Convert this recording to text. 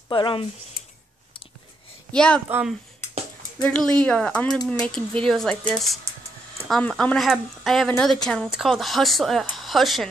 But yeah, literally, I'm gonna be making videos like this. I have another channel. It's called Hushin.